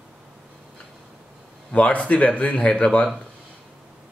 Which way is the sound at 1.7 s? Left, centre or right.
Left.